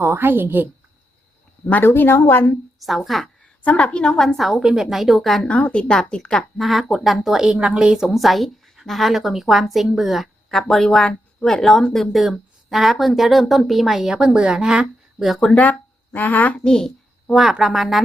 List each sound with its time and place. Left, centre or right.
0.0 s a woman's voice: right
1.8 s a woman's voice: left
2.8 s speech: centre
3.6 s a woman's voice: left
4.2 s speech: centre
5.4 s a woman's voice: centre
6.6 s speech: centre
16.1 s a woman's voice: left
16.6 s a child's voice: centre
17.4 s speech: centre